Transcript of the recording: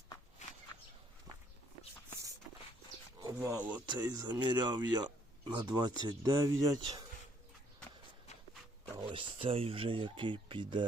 Вал оцей заміряв я на 29. А ось цей вже який піде.